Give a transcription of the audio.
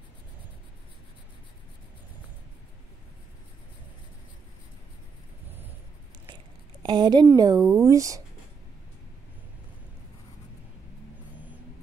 Add a nose.